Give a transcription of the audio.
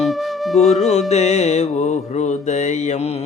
గురుదేవు హృదయం.